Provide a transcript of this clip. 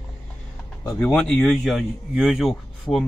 But if you want to use your usual 4